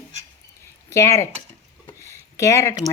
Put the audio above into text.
Carrot.